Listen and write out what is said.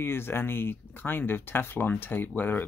Use any kind of Teflon tape, whether it